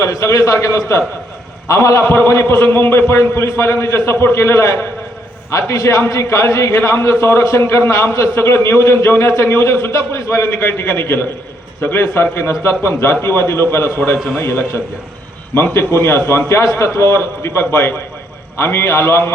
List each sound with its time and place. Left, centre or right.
0.0 s a man's voice: left
2.0 s a man's voice: left
6.4 s a man's voice: left